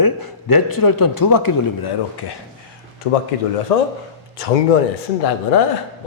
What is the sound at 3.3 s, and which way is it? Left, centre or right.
Speech, left.